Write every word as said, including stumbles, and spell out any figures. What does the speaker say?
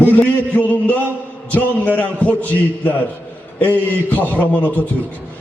Hürriyet yolunda can veren koç yiğitler. Ey kahraman Atatürk!